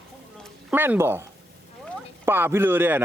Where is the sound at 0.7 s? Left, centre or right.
Centre.